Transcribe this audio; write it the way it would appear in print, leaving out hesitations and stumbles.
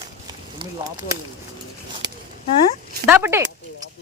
దాబుడ్డి.